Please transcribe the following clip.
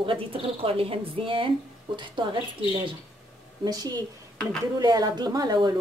وغادي تغلقوا عليها مزيان وتحطوها غير في الثلاجة، ماشي ما ديروا ليها لا ظلمه لا والو.